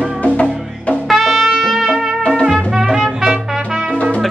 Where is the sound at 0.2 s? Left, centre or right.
Left.